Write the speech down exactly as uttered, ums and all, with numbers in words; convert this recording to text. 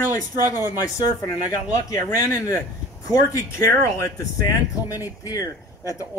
Really struggling with my surfing, and I got lucky. I ran into Corky Carroll at the San Clemente Pier at the